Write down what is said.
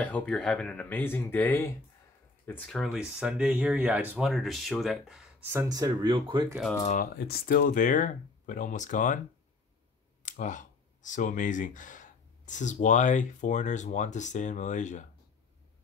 I hope you're having an amazing day. It's currently Sunday here. Yeah, I just wanted to show that sunset real quick. It's still there, but almost gone. Wow, so amazing. This is why foreigners want to stay in Malaysia.